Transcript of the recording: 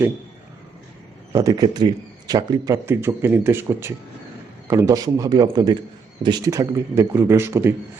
তাদের ক্ষেত্রে চাকরি প্রাপ্তির যোগকে নির্দেশ করছে, কারণ দশমভাবে আপনাদের দৃষ্টি থাকবে দেবগুরু বৃহস্পতি।